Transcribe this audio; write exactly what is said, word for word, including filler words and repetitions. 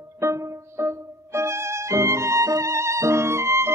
(no speech)